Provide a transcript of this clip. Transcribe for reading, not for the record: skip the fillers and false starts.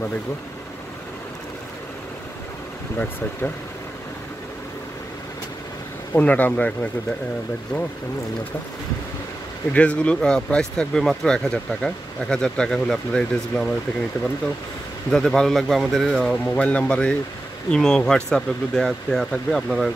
দেখবো ব্যাক সাইডটা, ওড়নাটা আমরা এখন একটু দেখবো ওড়নাটা। এই ড্রেসগুলোর প্রাইস থাকবে মাত্র 1000 টাকা। 1000 টাকা হলে আপনারা এই ড্রেসগুলো আমাদের থেকে নিতে পারেন। তো যাদের ভালো লাগবে আমাদের মোবাইল নাম্বারে ইমো, হোয়াটসঅ্যাপ এগুলো দেওয়া থাকবে, আপনারা।